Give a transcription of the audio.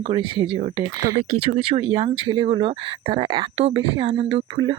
করে সেজে ওঠে। তবে কিছু কিছু ইয়াং ছেলেগুলো তারা এত বেশি আনন্দ উৎফুল্ল।